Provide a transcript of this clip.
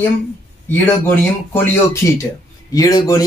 Oedogonium coleochaete.